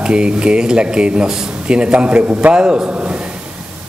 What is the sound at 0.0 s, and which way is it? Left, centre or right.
Speech, centre.